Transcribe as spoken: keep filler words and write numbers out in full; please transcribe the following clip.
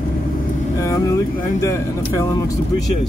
Uh, I'm going to look round it and I fell amongst the bushes.